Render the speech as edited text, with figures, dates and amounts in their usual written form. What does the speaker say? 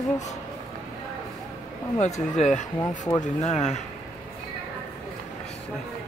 How much is that? $149. Let's see.